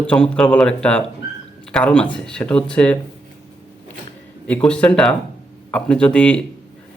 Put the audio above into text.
চমৎকার বলার একটা কারণ আছে, সেটা হচ্ছে এই কোশ্চেনটা আপনি যদি